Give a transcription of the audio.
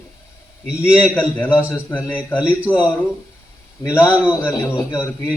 ಇಲ್ಲಿಯೇ ಕಲಿತು, ಎಲಾಸಿಸ್ನಲ್ಲೇ ಕಲಿತು ಅವರು ಮಿಲಾನೋದಲ್ಲಿ ಹೋಗಿ ಅವರು PhD.